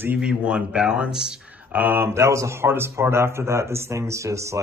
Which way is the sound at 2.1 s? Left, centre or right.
Right.